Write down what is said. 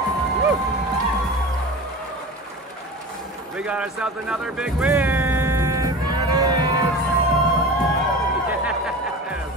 Woo! We got ourselves another big win. There it is. Yes.